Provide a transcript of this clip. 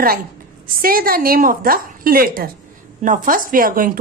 Right. Say the name of the letter. Now first we are going to